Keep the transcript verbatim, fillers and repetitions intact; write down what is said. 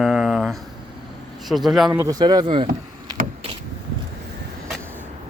Е, Що ж, заглянемо до середини.